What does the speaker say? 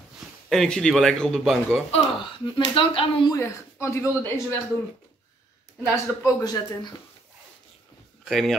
En ik zie die wel lekker op de bank hoor. Oh, met dank aan mijn moeder, want die wilde deze wegdoen. En daar zit een pokerset in. Geniaal.